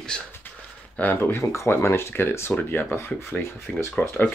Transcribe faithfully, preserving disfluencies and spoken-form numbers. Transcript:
Um, but we haven't quite managed to get it sorted yet, but hopefully, fingers crossed. Okay.